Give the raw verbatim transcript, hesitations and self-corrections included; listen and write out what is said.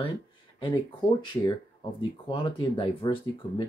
And a co-chair of the Equality and Diversity Committee.